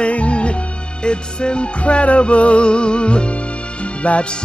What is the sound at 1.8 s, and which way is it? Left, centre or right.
Music, left.